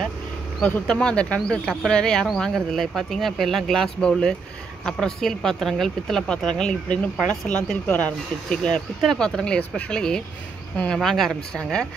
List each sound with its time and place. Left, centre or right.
0.6 s speech: centre